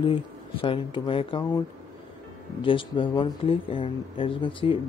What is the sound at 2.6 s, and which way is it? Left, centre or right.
Speech, centre.